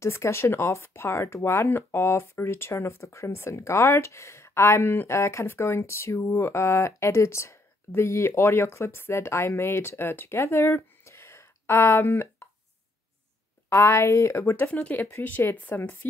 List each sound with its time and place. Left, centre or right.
0.0 s speech: left
8.3 s speech: left
11.1 s a sound: left
12.0 s speech: left
13.7 s a woman's voice: left
14.4 s speech: left
14.7 s speech: left
15.2 s speech: left